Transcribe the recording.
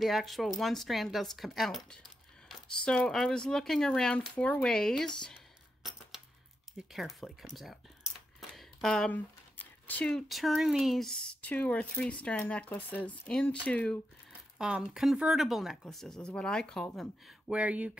The actual one strand does come out. So I was looking around for ways, it carefully comes out, to turn these 2 or 3 strand necklaces into convertible necklaces is what I call them, where you